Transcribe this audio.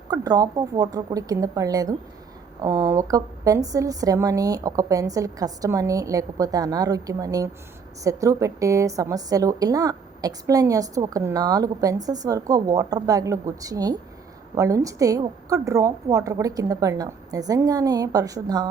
ఒక్క drop of water కూడా కింద పడలేదు. ఒక పెన్సిల్ శ్రమని, ఒక పెన్సిల్ కష్టమని, లేకపోతే అనారోగ్యమని, శత్రువు పెట్టే సమస్యలు ఇలా ఎక్స్ప్లెయిన్ చేస్తూ ఒక 4 పెన్సిల్స్ వరకు ఆ వాటర్ బ్యాగ్లో గుచ్చి వాళ్ళు ఉంచితే ఒక్క డ్రాప్ వాటర్ కూడా కింద పడలా. నిజంగానే పరిశుద్ధ.